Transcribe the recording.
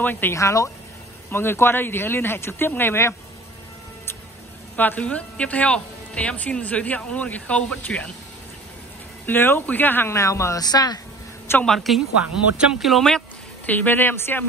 Anh, tỉnh Hà Nội. Mọi người qua đây thì hãy liên hệ trực tiếp ngay với em. Và thứ tiếp theo thì em xin giới thiệu luôn cái khâu vận chuyển. Nếu quý khách hàng nào mà ở xa trong bán kính khoảng 100 km thì bên em sẽ